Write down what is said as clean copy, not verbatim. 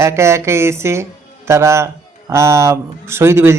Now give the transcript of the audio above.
একে একে এসে তারা শহীদ বেদি।